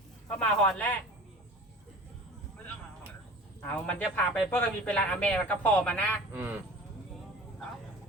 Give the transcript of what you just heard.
เขามาหอนแล้ว เอามันจะพาไปเพื่อมีไปร้านอาแม่มันก็พอมานะ อืม